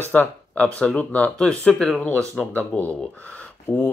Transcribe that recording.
Абсолютно, то есть все перевернулось с ног на голову. У